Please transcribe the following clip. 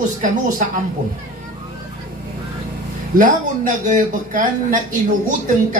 Kanu sa ampun. Langun na galebekan na inugut nengka